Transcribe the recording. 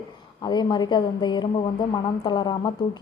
அதே மாதிரிக்கு அது அந்த எறும்பு வந்து மனம் தளராமல் தூக்கி.